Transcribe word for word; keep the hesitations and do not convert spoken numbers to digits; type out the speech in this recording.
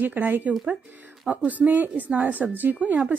कढ़ाई के ऊपर, और उसमें इस सब्जी को यहाँ पर।